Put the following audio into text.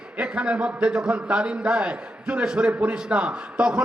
এখানের মধ্যে যখন তালিম দেয় জোরে সরে পড়িস না, তখন।